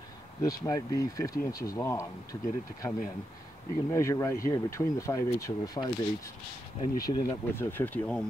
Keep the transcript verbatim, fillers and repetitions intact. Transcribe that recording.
This might be fifty inches long to get it to come in. You can measure right here between the five eighths of a five eighths, and you should end up with a fifty ohm.